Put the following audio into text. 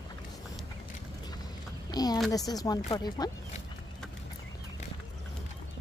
And this is 141.